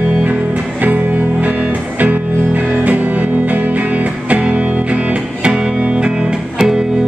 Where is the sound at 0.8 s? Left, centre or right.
Right.